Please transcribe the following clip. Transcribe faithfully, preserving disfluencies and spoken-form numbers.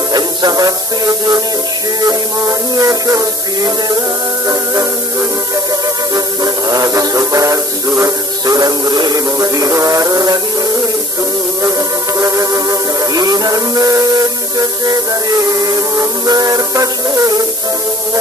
Senza far spese né cerimonie che ospiterà. Passo passo se l'andremo fino al laghetto, finalmente se daremo un bel bacetto.